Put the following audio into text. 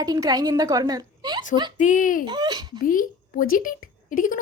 In crying in the corner. সত্যি, B positive. এটা কি কোনো